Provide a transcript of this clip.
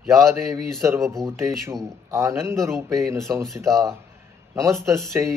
या देवी सर्वभूतेषु आनंदरूपेण संस्थिता, नमस्तस्यै.